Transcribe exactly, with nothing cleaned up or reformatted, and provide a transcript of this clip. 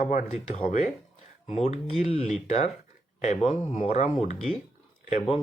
খাবার দিতে হবে মুরগির লিটার এবং মরা মুরগি এবং।